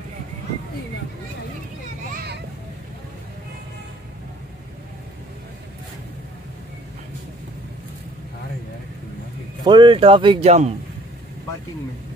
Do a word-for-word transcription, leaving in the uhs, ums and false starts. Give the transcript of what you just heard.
Full traffic jam. Parking में।